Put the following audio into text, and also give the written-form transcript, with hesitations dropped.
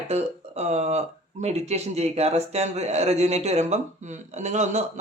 Meditation ചെയ്യുക. Rest and rejuvenate വരുമ്പം നിങ്ങളൊന്ന്.